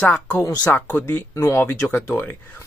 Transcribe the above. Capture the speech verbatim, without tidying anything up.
Sacco, un sacco di nuovi giocatori.